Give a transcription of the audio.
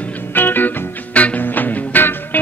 (no speech)